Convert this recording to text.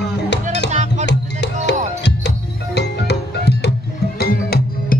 Takon.